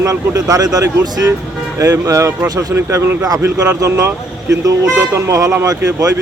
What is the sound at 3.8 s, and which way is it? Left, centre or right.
Speech, right.